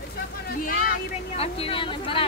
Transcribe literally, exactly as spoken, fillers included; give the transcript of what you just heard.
Bien, ahí venía una. Aquí viene, para.